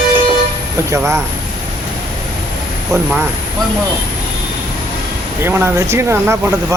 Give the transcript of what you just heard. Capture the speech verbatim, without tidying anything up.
ஓகேவா? போதுமா? போதும் போதும். இவனை வச்சுக்கிட்டு நான் என்ன பண்ணுறது?